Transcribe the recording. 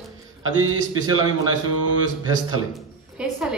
আজি স্পেচিয়েল আমি বনাইছোঁ ভেজ থালি। ভেজ থালি।